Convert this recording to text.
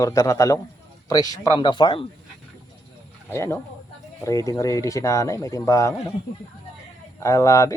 Order na talong. Fresh from the farm. Ayan, oh. Ready ready si nanay. May timbangan, oh. I love it.